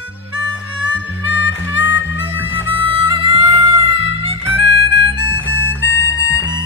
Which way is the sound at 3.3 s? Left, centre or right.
Centre.